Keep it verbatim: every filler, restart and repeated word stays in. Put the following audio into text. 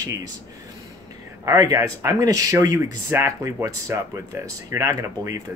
Cheese. All right, guys, I'm gonna show you exactly what's up with this. You're not gonna believe this.